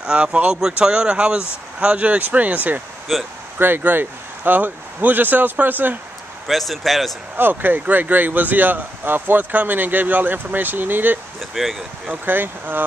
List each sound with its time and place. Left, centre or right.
0.0 s speech: centre
3.1 s speech: centre
3.5 s speech: right
6.4 s speech: centre
7.3 s speech: right
11.6 s speech: centre
12.1 s speech: right